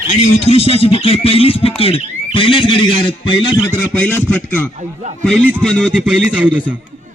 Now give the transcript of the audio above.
आणि उत्कृष्ट अशी पकड, पहिलीच पकड, पहिलाच गडी गारद, पहिलाच हातरा, पहिलाच फटका, पहिलीच पनवती, पहिलीच अवदसा.